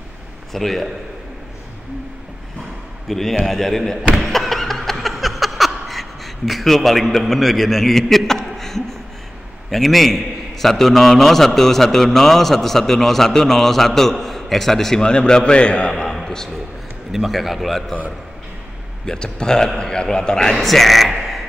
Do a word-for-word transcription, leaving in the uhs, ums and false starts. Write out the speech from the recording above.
Seru ya. Gurunya nggak ngajarin ya. Gue paling demen bagian yang ini. Yang ini satu nol nol satu satu nol satu satu nol satu nol satu. Heksadesimalnya berapa ya? Ah, mampus lu. Ini pakai kalkulator. Biar cepat, pakai kalkulator aja.